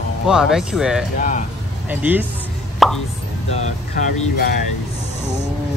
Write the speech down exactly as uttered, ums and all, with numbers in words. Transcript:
Wow, very cute eh. Yeah. And this is the curry rice. Oh.